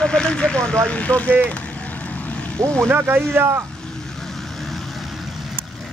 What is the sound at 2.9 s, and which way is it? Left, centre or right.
Speech, right.